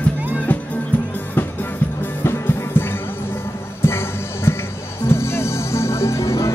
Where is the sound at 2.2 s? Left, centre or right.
Left.